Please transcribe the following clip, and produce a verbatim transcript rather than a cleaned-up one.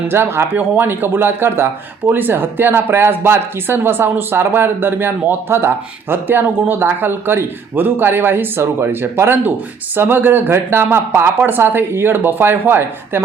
અંજામ આપ્યો હોવાની કબૂલાત કરતા પોલીસે હત્યાના પ્રયાસ બાદ કિશન વસાવાનું સારવાર દરમિયાન મોત થતા હત્યાનો ગુનો દાખલ કરી વધુ કાર્યવાહી શરૂ કરી છે. પરંતુ સમગ્ર ઘટનામાં પાપડ સાથે ઈયળ બફાઈ હોય તેમ.